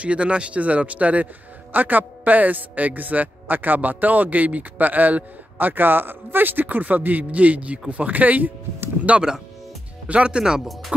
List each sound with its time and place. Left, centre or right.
0.0 s a man's voice: centre
9.0 s speech: centre
10.9 s music: centre